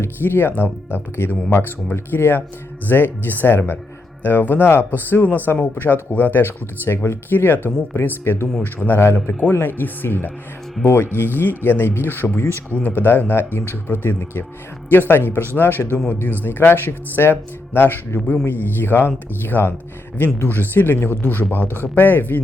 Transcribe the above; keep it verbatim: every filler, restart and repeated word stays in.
Валькірія, навпаки, я думаю, максимум Валькірія, The Disarmer. Е, Вона посилена з самого початку, вона теж крутиться як Валькірія, тому, в принципі, я думаю, що вона реально прикольна і сильна. Бо її я найбільше боюсь, коли нападаю на інших противників. І останній персонаж, я думаю, один з найкращих, це наш любимий гігант-гігант. Він дуже сильний, в нього дуже багато Х П, він.